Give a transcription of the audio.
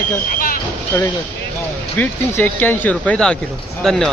Talekar. Bit 381 रुपये 10 kilo. धन्यवाद.